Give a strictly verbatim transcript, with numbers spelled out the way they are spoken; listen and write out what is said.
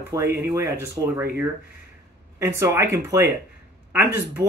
Play anyway. I just hold it right here. And so I can play it. I'm just bored.